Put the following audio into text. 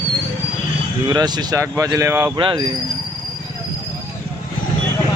યુવરાજ શાકભાજી લેવા ઉપડ્યા છે.